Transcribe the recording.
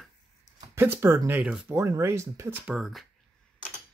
Pittsburgh native, born and raised in Pittsburgh.